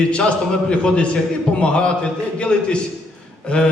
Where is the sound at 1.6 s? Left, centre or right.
Centre.